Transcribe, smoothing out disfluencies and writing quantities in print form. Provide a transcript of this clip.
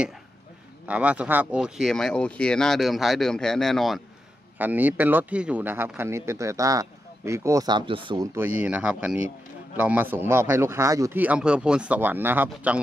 ถามว่าสภาพโอเคไหมโอเค หน้าเดิมท้ายเดิมแท้แน่นอน คันนี้เป็นรถที่อยู่นะครับ คันนี้เป็น Toyota Vigo 3.0 ตัว E นะครับ คันนี้เรามาส่งมอบให้ลูกค้าอยู่ที่อำเภอโพนสวรรค์นะครับจัง